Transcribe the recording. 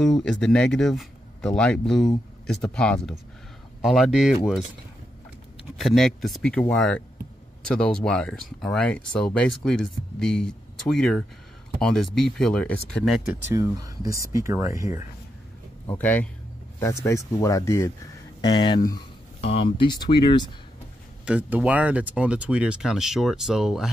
Blue is the negative, the light blue is the positive. All I did was connect the speaker wire to those wires. All right, so basically the tweeter on this B pillar is connected to this speaker right here. Okay, that's basically what I did. And these tweeters, the wire that's on the tweeter is kind of short, so I